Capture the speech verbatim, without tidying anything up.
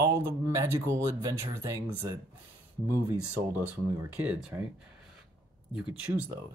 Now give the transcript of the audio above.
All the magical adventure things that movies sold us when we were kids, right? You could choose those.